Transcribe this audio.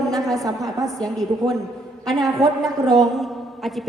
นะคะ สัมผัสว่าเสียงดีทุกคน อนาคตนักร้องอาจจะ